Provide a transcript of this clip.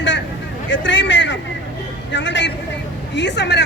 എത്രയും വേഗം ഞങ്ങളുടെ ഈ സമരം.